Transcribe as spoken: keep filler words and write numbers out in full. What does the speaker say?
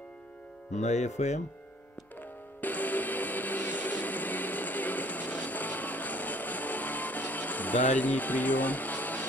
На эф эм. Дальний прием.